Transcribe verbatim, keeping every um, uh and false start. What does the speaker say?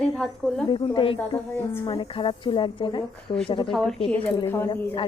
ভাত করলাম। বেগুনটা একটু মানে খারাপ ছিল এক জায়গায়, তো ওই জায়গাটা একটু কেটে ফেলে নিলাম। আর।